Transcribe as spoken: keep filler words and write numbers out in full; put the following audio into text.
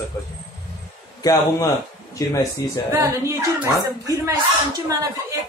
Qəbuluna girmək istəyirsən? Bəli, niyə girmək istəyirəm? Girmək istəyirəm ki, mənə bir ev.